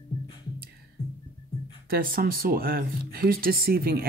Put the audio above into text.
There's some sort of, who's deceiving